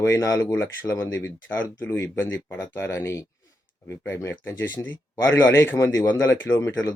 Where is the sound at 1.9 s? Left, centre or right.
Left.